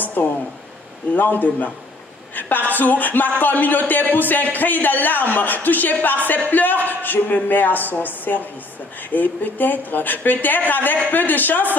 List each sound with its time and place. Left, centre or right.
0.0 s a sound: left
1.1 s speech: left
2.7 s speech: left